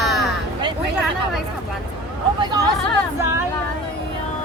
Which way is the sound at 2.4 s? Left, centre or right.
Centre.